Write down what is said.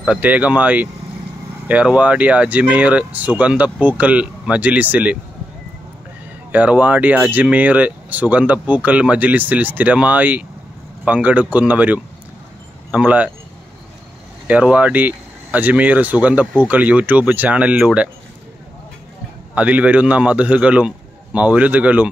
പ്രത്യേകമായി ഏർവാടി അജ്മീർ സുഗന്ധപ്പൂക്കൾ മജ്ലിസിൽ, ഏർവാടി അജ്മീർ സുഗന്ധപ്പൂക്കൾ മജ്ലിസിൽ സ്ഥിരമായി പങ്കെടുക്കുന്നവരും നമ്മളെ ഏർവാടി അജ്മീർ സുഗന്ധപ്പൂക്കൾ യൂട്യൂബ് ചാനലിലൂടെ അതിൽ വരുന്ന മദ്ഹുകളും മൗലിദുകളും.